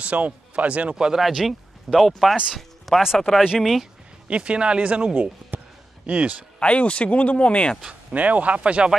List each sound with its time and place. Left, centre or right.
0.0 s speech: right
0.9 s speech: centre
1.2 s speech: centre
2.5 s a sound: centre
3.2 s speech: centre
4.3 s speech: right
5.5 s a sound: right
6.0 s speech: right
6.6 s speech: left
8.1 s speech: right